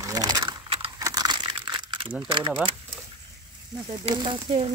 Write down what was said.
Ayan. Ilang taon na ba? 7.